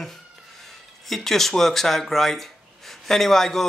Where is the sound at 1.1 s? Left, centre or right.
Centre.